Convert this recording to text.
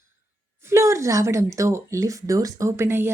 Floor రావడంతో lift doors open అయ్యాయి.